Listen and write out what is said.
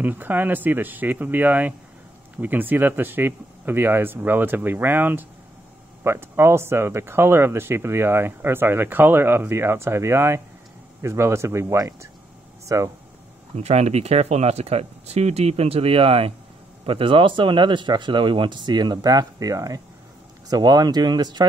Can kind of see the shape of the eye. We can see that the shape of the eye is relatively round, but also the color of the shape of the eye, or sorry, the color of the outside of the eye is relatively white. So I'm trying to be careful not to cut too deep into the eye, but there's also another structure that we want to see in the back of the eye. So while I'm doing this, try